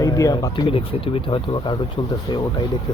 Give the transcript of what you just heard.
দিয়া বাতিও দেখছে, টিভিতে হয়তো বা কার্টুন চলতেছে, ওটাই দেখতেছে।